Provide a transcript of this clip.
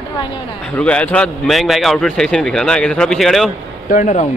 रुको यार, थोड़ा मयंक भाई का आउटफिट सही से नहीं दिख रहा ना आगे से, थोड़ा पीछे खड़े हो। Turn around.